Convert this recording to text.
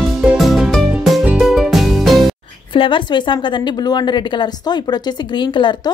Flowers వేసాం కదండి blue and red కలర్స్తో. ఇప్పుడు వచ్చేసి గ్రీన్ కలర్తో.